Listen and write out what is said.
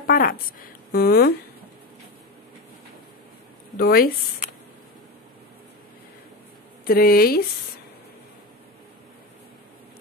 Separados. 1, 2, 3.